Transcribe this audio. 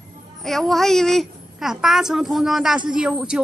哎呀，我还以为，哎，8层童装大世界，9。